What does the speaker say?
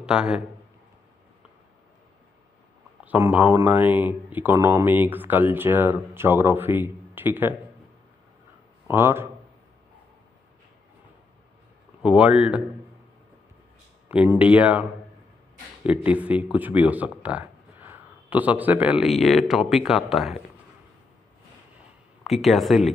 है, संभावनाएं, economics, culture, geography, ठीक है, और world, India, ETC, कुछ भी हो सकता है। तो सबसे पहले ये टॉपिक आता है कि कैसे लिखें।